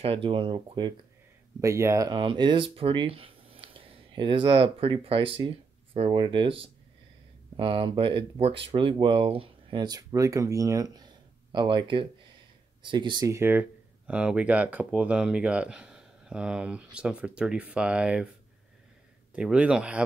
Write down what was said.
Try to do one real quick. But yeah, it is pretty pricey for what it is. But it works really well and it's really convenient. I like it. So you can see here, we got a couple of them. You got some for 35. They really don't have